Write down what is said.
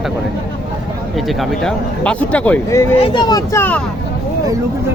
করে। এই যে গাভীটা, বাছুরটা কই?